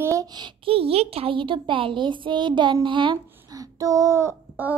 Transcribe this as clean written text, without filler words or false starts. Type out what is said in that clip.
कि ये क्या, ये तो पहले से ही डन है। तो।